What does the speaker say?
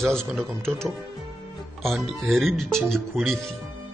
Mzazi kwenda kwa mtoto, and heredity ni kurithi.